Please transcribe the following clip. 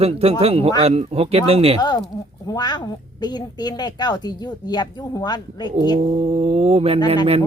ทึ่งอัน 671 นี่ เออ หัว ตีนเลข 9 ที่อยู่ เหยียบอยู่หัวเลข 7 โอ้ แม่น แม่น แม่น